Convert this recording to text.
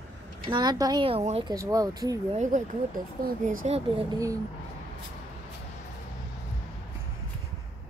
No, that don't even work as well too, right? Like, what the fuck is happening?